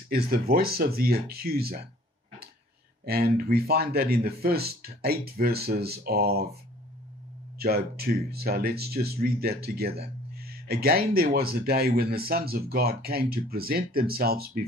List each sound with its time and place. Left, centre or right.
0.1 s speech: right
3.1 s speech: right
7.5 s speech: right
10.3 s a sound: right
11.3 s speech: right